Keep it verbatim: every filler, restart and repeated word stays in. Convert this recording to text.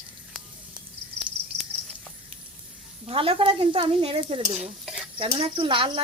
ভালো করে কিন্তু আমি নেড়ে চেড়ে দেবো, কেননা একটু লাল লাল।